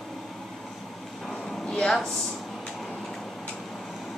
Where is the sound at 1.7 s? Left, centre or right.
Centre.